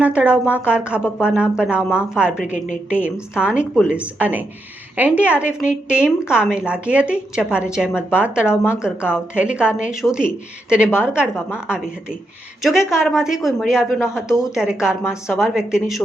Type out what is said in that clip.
તળાવમાં કાર ખાબકવાના બનાવમાં fire બ્રિગેડની team, સ્થાનિક પોલીસ અને એનડીઆરએફની ટીમ કામે લાગી હતી, જ્યાં ભારે જહેમત બાદ તળાવમાં ગરકાવ થયેલી કારને શોધી તેને બહાર કાઢવામાં આવી હતી. જોકે કારમાંથી કોઈ મળી આવ્યું ન હતું, ત્યારે કારમાં સવાર વ્યક્તિની શોધ.